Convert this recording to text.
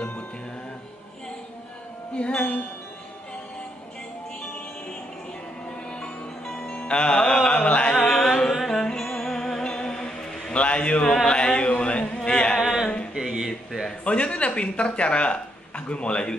Lembutnya. Yang Ah, Melayu. Melayu, Melayu, Melayu. Iya. Kayak gitu ya. Onyo tuh udah pinter cara, ah, gue mau laju.